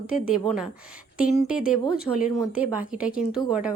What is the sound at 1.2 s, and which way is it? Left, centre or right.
Speech, left.